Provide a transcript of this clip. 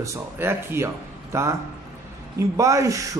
Pessoal, é aqui, ó, tá? Embaixo.